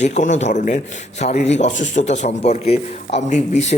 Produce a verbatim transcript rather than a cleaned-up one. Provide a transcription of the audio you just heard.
যে কোনো ধরনের শারীরিক অসুস্থতা সম্পর্কে আপনি বিশেষ।